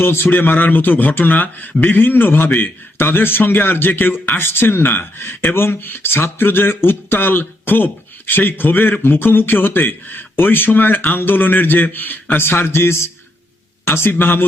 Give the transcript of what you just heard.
ছুড়ে মারার মতো ঘটনা, বিভিন্নভাবে তাদের সঙ্গে আর যে কেউ আসছেন না এবং ছাত্রদের উত্তাল ক্ষোভ, সেই ক্ষোভের মুখোমুখি হতে ওই সময়ের আন্দোলনের যে সার্জিস, আসিফ মাহমুদ।